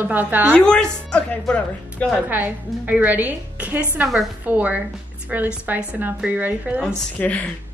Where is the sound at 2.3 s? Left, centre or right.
Right.